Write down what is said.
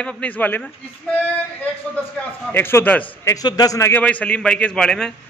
अपने इस वाले में? इसमें 110 के आसपास। 110 नगे भाई सलीम भाई के इस बाड़े में।